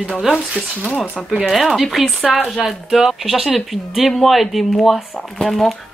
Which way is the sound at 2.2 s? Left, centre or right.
Left.